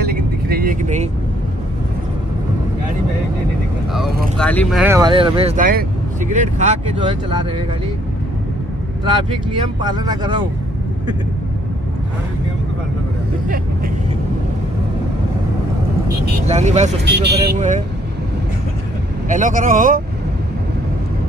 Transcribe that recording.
लेकिन दिख रही है कि नहीं। गाड़ी में है कि नहीं दिख रहा। और हम गाड़ी में है, हमारे रमेश दाई सिगरेट खा के जो है चला रहे हैं गाड़ी। ट्रैफिक नियम पालना कर रहा हूँ। जानी भाई सुस्ती में भरे हुए हैं। हेलो करो हो।